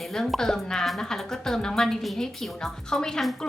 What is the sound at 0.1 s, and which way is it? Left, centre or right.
Speech, centre.